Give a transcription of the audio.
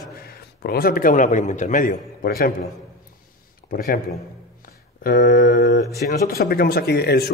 Pues vamos a aplicar un algoritmo intermedio. Por ejemplo, si nosotros aplicamos aquí el